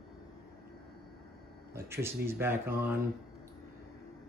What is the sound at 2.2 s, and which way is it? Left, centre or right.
Speech, centre.